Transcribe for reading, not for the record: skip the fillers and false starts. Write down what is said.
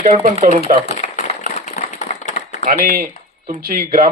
पण करून टाकू आणि तुमची ग्राम.